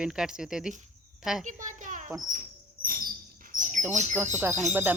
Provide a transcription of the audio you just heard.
કાઢશું તે દી થાય. પણ તો હું જ કહું છું કે ઘણી બધા.